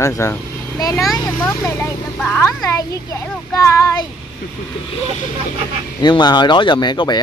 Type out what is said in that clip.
Nói sao? Mẹ nói là mốt mẹ lại là bỏ mẹ như trẻ một coi. Nhưng mà hồi đó giờ mẹ có bẻ.